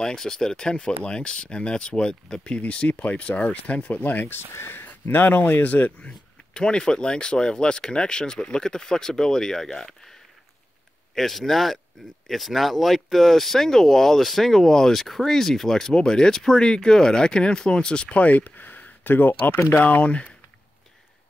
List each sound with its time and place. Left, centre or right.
0.0 s speech: centre
2.6 s speech: left
4.3 s speech: left
5.1 s speech: left
6.0 s speech: centre
11.1 s speech: centre; by 19.6 s left
19.7 s speech: left